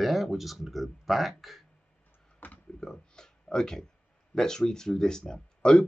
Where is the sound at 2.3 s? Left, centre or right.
Left.